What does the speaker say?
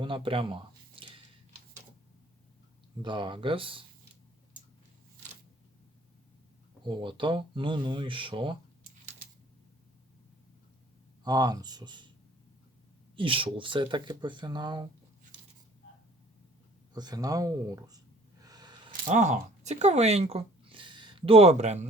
Руна пряма. Дагас. Ото. Ну і що? Ансус. І що все-таки по фіналу? По фіналу Урус. Ага, цікавенько. Добре.